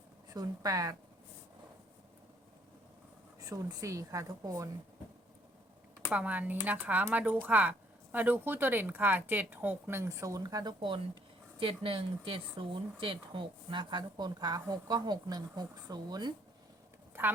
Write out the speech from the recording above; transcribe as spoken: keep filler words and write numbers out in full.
ศูนย์แปด ศูนย์สี่ ค่ะทุกคน ประมาณนี้นะคะ มาดูค่ะ มาดูคู่ตัวเด่นค่ะ เจ็ด หก หนึ่ง ศูนย์ ค่ะทุกคน เจ็ด หนึ่ง เจ็ด ศูนย์ เจ็ด หก นะคะ ทุกคนค่ะ หกก็ หก หนึ่ง หก ศูนย์